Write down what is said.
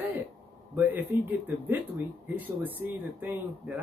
But if he get the victory, he shall receive the thing that